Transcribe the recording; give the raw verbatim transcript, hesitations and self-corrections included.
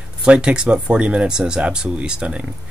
The flight takes about forty minutes and is absolutely stunning.